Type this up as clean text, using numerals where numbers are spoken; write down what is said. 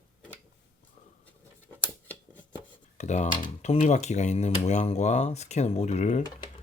그 다음 톱니바퀴가 있는 모양과 스캐너 모듈을